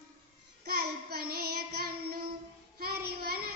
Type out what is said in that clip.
ಕಲ್ಪನೆಯ ಕಣ್ಣು ಹರಿವನ.